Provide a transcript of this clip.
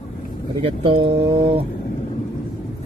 ありがとう。